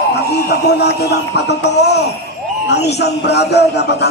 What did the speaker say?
Nakita po natin ang patotoo ng isang brother na Batangas.